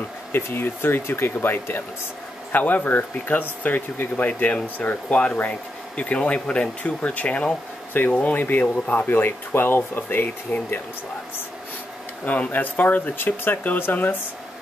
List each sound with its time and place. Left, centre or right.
0.3 s speech: left
4.8 s speech: centre
8.4 s speech: left
12.3 s speech: left